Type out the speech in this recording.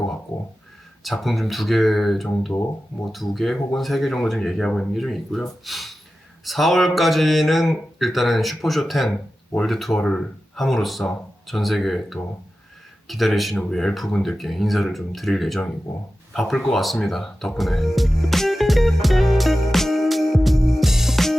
것 같고 작품 좀 2개 정도, 뭐 2개 혹은 3개 정도 좀 얘기하고 있는 게 좀 있고요. 4월까지는 일단은 슈퍼쇼 10 월드 투어를 함으로써 전 세계에 또 기다리시는 우리 엘프분들께 인사를 좀 드릴 예정이고 바쁠 것 같습니다. 덕분에.